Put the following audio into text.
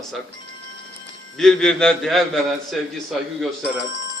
Birbirine değer veren, sevgi, saygı gösteren,